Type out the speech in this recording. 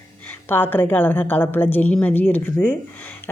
பார்க்குறதுக்கு அழகாக கலர்ஃபுல்லாக ஜெல்லி மாதிரியே இருக்குது.